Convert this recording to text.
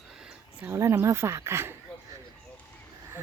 สาวแล้วนำมาฝากค่ะ